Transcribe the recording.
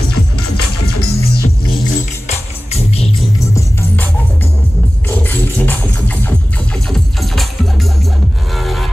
(no speech)